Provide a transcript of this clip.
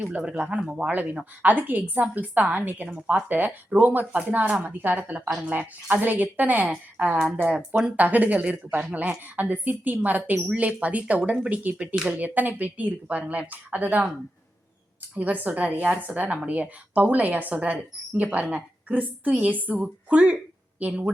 உள்ளவர்களாக நம்ம வாழ வேணும். அதுக்கு எக்ஸாம்பிள்ஸ் தான் இன்னைக்கு நம்ம பார்த்த ரோமர் 16ஆம் அதிகாரத்துல பாருங்களேன். அதுல எத்தனை அந்த பொன் தகடுகள் இருக்கு பாருங்களேன். அந்த சித்தி மரத்தை உள்ளே பதித்த உடன்படிக்கை பெட்டிகள் எத்தனை பெட்டி இருக்கு பாருங்களேன். அதை தான் இவர் சொல்றாரு. யார் சொல்றாரு? நம்முடைய பவுலையா சொல்றாரு. இங்க பாருங்க, கிறிஸ்து இயேசுவுக்குள் என்